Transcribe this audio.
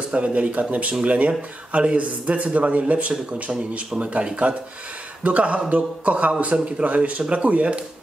Zostawia delikatne przymglenie, ale jest zdecydowanie lepsze wykończenie niż po Metallicut. Do Kocha ósemki trochę jeszcze brakuje.